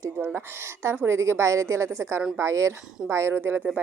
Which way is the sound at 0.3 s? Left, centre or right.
Right.